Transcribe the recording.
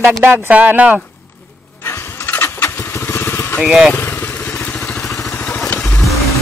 Dagdag sa ano. Sige.